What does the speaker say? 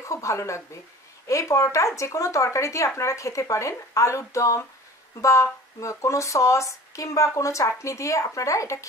খুব ভালো লাগবে। এই পরোটা যে কোনো তরকারি দিয়ে আপনারা খেতে পারেন, আলুর দম বা কোনো সস কিংবা কোনো চাটনি দিয়ে আপনারা এটা।